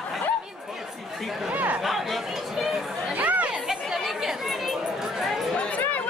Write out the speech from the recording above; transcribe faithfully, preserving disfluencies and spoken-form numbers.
That means kiss. Yeah. That means kiss. That means kiss. That's right.